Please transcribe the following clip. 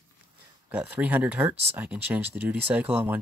I've got 300 hertz. I can change the duty cycle on 1,